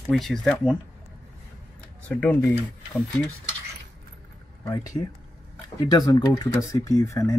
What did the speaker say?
which is that one. So don't be confused. Right here, it doesn't go to the CPU fan.